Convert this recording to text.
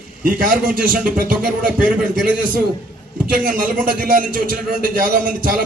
ఈ కార్యక్రమం చేసినటువంటి ప్రతి ఒక్కరు కూడా పేరు పేరు తెలియజేస్తూ, ముఖ్యంగా నల్గొండ జిల్లా నుంచి వచ్చినటువంటి చాలా మంది చాలా.